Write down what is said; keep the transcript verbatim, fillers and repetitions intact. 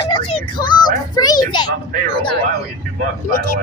Actually cold, freezing. On the payroll. Oh, I owe you two bucks, by the way.